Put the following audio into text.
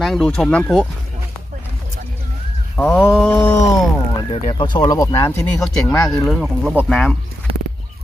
นั่งดูชมน้ำพุ โอ้ เดี๋ยวเขาโชว์ระบบน้ำที่นี่เขาเจ๋งมากคือเรื่องของระบบน้ำ